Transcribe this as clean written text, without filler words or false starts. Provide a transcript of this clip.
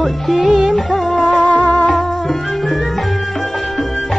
Cinta.